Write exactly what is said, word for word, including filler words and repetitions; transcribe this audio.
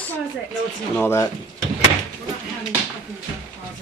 And all that.